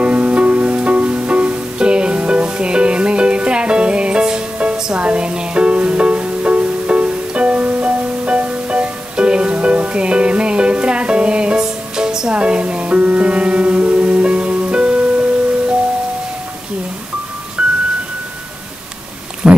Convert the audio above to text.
Quiero que me trates suavemente. Quiero que me trates suavemente. Quiero.